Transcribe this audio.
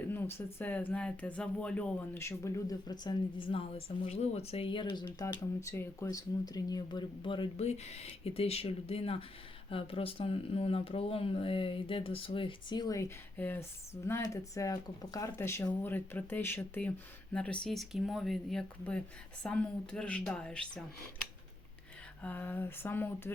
Ну, все це, знаєте, завуальовано, щоб люди про це не дізналися. Можливо, це і є результатом цієї якоїсь внутрішньої боротьби і те, що людина просто, ну, напролом йде до своїх цілей. Знаєте, це карта ще говорить про те, що ти на російській мові якби самоутверждаєшся.